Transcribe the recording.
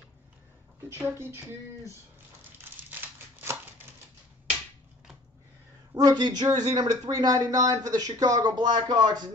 The Chuck E. Cheese. Rookie jersey number 399 for the Chicago Blackhawks,